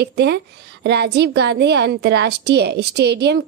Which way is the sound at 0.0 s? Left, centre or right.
Right.